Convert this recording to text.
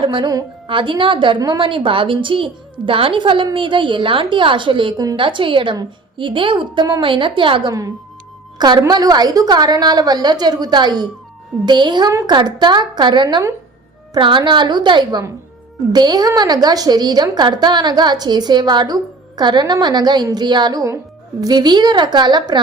కర్మను అది నా ధర్మమని భావించి దాని ఫలం మీద ఎలాంటి ఆశ లేకుండా చేయడం, ఇదే ఉత్తమమైన త్యాగం. కర్మలు 5 కారణాల వల్ల జరుగుతాయి. దేహం, కర్త, కరణం, ప్రాణాలు, దైవం. దేహం అనగా శరీరం, కర్త అనగా చేసేవాడు, కరణం అనగా ఇంద్రియాలు. వివిధ రకాల.